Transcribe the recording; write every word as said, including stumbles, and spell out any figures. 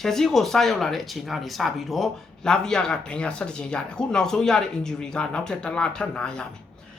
Chelsea ကိုစရောက်လာတဲ့အချိန်ကနေစပြီးတော့လာဗီယာကဒဏ်ရာဆယ့်တစ်ချိန်ရတယ်အခုနောက်ဆုံးရတဲ့ injury ကနောက်ထပ်တစ်လထပ်နားရမယ်။